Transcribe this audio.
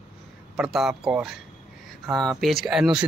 प्रताप कौर, हाँ, पेज का NOC।